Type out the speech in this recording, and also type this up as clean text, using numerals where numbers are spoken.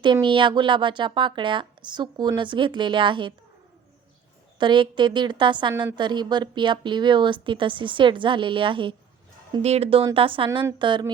ते मी या गुलाबाच्या पाकळ्या सुकवूनच घेतलेल्या आहेत. तर 1 ते 1.5 तासानंतर ही बर्फी आपली व्यवस्थित अशी सेट झालेली आहे. 1.5-2 तासानंतर मी.